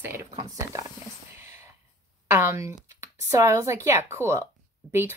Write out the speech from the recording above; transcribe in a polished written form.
State of constant darkness. So I was like, yeah, cool.